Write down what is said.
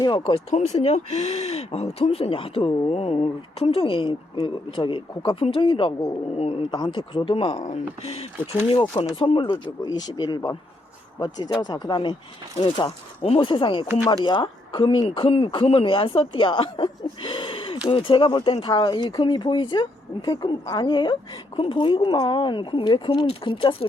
워커 톰슨요? 아우, 톰슨 야도 품종이 저기 고가 품종이라고 나한테 그러더만. 뭐 조니워커는 선물로 주고 21번 멋지죠? 자, 그 다음에 자, 어머 세상에 곰말이야. 금은 왜 안 썼디야? 제가 볼 땐 다 이 금이 보이죠? 백금 아니에요? 금 보이구만. 금 왜 금은 금자 소리.